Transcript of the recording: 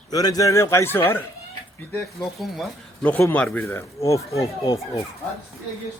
Öğrencilerin ev kayısı var. Bir de lokum var. Lokum var bir de. Of of of of. Hadi şuraya geç.